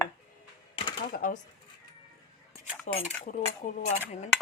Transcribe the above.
เฮาก็เอาช้อนคุรัวคุรัวให้มัน